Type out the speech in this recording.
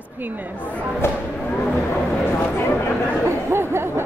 Penis.